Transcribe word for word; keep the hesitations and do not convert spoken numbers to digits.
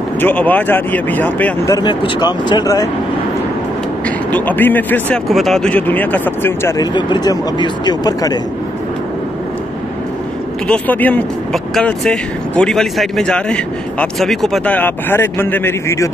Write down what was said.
जो आवाज़ आ रही है अभी यहाँ पे अंदर में कुछ काम चल रहा है। तो अभी मैं फिर से आपको बता दूं, जो दुनिया का सबसे ऊंचा रेलवे ब्रिज है, हम अभी उसके ऊपर खड़े हैं। तो दोस्तों अभी हम बक्कल से कोड़ी वाली साइड में जा रहे हैं। आप सभी को पता है, आप हर एक बंदे मेरी वीडियो।